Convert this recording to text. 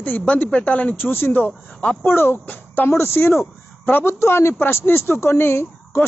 ఇబ్బంది పెట్టాలని చూసిందో అప్పుడు తమ్ముడు సీను ప్రభుత్వాన్ని ప్రశ్నిస్తూ కొన్ని.